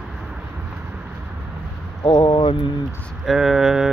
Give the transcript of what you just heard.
Und